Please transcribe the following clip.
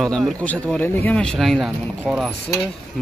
Bir ko'rsatib yuboraylik mana shu ranglarni, mana qorasi.